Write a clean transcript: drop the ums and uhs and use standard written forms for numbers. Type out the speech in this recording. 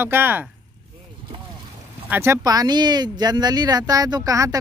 का? अच्छा, पानी जनरली रहता है तो कहाँ तक?